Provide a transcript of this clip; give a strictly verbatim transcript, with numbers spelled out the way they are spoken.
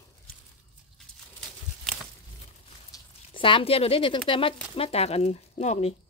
สามเที่ยวเลยเนี่ยตั้งแต่มามาตากอันนอกนี่